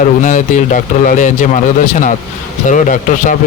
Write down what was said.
रुग्णालयातील डॉक्टर लाडे यांच्या मार्गदर्शनात सर्व doctor staff.